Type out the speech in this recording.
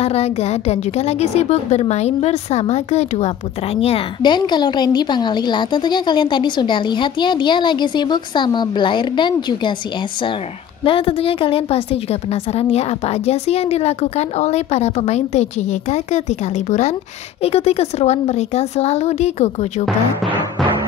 Olahraga dan juga lagi sibuk bermain bersama kedua putranya. Dan kalau Randy Pangalila tentunya kalian tadi sudah lihat ya, dia lagi sibuk sama Blair dan juga si Esser. Nah, tentunya kalian pasti juga penasaran ya, apa aja sih yang dilakukan oleh para pemain TJYK ketika liburan. Ikuti keseruan mereka selalu di Gogo Coba.